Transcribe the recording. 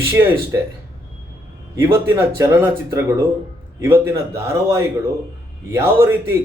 ವಿಷಯ ಇಷ್ಟೇ, ಇವತ್ತಿನ ಚಲನಚಿತ್ರಗಳು, ಇವತ್ತಿನ ಧಾರಾವಾಹಿಗಳು ಯಾವ ರೀತಿ.